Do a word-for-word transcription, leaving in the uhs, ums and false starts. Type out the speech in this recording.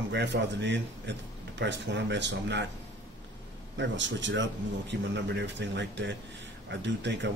I'm grandfathered in at the price point I'm at, so I'm not, not gonna switch it up. I'm gonna keep my number and everything like that. I do think I